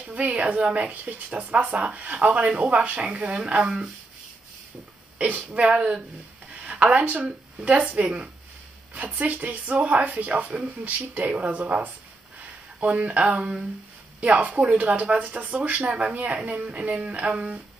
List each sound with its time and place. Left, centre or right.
0.0 s speech: right
5.2 s speech: right
5.7 s speech: centre
6.5 s a sound: right
7.2 s speech: centre
14.5 s speech: centre
14.8 s speech: right